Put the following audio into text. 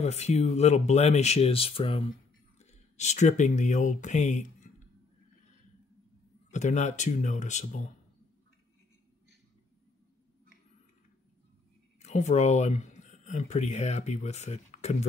A few little blemishes from stripping the old paint, but they're not too noticeable. Overall, I'm pretty happy with the conversion.